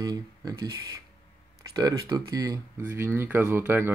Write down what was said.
Jakieś 4 sztuki zwinnika złotego.